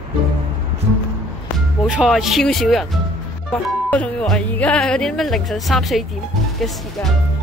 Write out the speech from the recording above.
冇錯，係超少人。哇！我仲以為而家係嗰啲咩凌晨3、4點嘅時間。